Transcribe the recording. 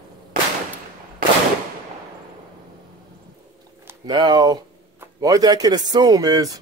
Now, the only thing I can assume is